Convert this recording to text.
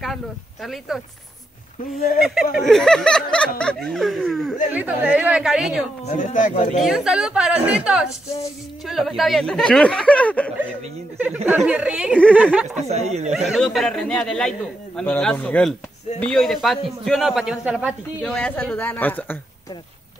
Carlos. Carlitos. Carlitos, te digo de cariño. Y un saludo para Arolditos. Chulo, me está viendo. Papirrín. Estás ahí. Saludos para René Adelaido, para don Miguel. Mío y de Pati. ¿Sí o no, Pati? ¿Dónde está la Pati? Yo voy a saludar a...